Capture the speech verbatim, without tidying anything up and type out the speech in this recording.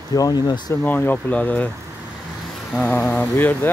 Yonginasida non yopiladi. Bu yerda.